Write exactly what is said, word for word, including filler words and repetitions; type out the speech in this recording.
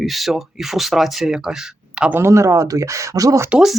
І все, і фрустрація якась. А воно не радує. Можливо, хтось.